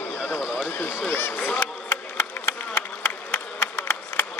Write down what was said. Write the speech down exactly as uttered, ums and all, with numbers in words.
いや、だからあれと一緒よ。